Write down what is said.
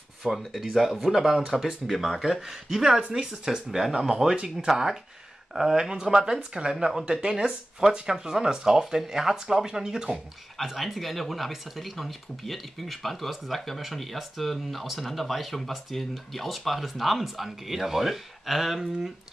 Von dieser wunderbaren Trappistenbiermarke, die wir als nächstes testen werden am heutigen Tag in unserem Adventskalender. Und der Dennis freut sich ganz besonders drauf, denn er hat es, glaube ich, noch nie getrunken. Als einziger in der Runde habe ich es tatsächlich noch nicht probiert. Ich bin gespannt. Du hast gesagt, wir haben ja schon die ersten Auseinanderweichungen, was die Aussprache des Namens angeht. Jawohl.